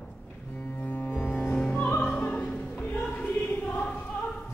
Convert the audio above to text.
Mia figlia.